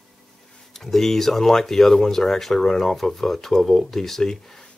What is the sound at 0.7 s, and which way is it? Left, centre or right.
Speech, centre.